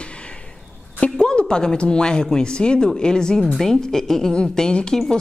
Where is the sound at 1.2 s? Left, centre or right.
Centre.